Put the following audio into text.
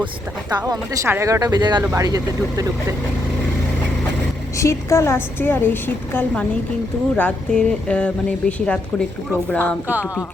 অবস্থা, তাও আমাদের 11:30 বেজে গেল বাড়ি যেতে ঢুকতে ঢুকতে। শীতকাল আসছে, আর এই শীতকাল মানেই কিন্তু রাতের মানে বেশি রাত করে একটু প্রোগ্রাম, একটু।